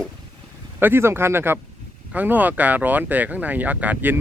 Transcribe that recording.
และที่สำคัญนะครับ ข้างนอกอากาศร้อนแต่ข้างในอากาศเย็น